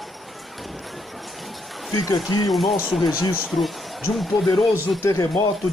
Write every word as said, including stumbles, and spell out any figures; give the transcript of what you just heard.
Fica aqui o nosso registro de um poderoso terremoto.